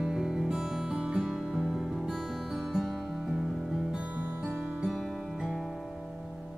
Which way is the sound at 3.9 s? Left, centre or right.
Right.